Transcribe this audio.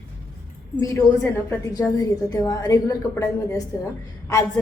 मी रोज आहे ना, प्रतीक जेव्हा घरी येतो तेव्हा रेग्युलर कपड्यांमध्ये असते ना, आज.